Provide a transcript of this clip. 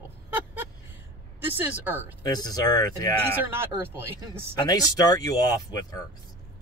This is Earth. This is Earth, yeah. These are not Earthlings. And they start you off with Earth.